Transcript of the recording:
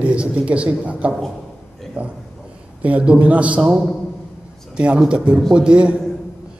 Você tem que aceitar, acabou. Tá? Tem a dominação, tem a luta pelo poder.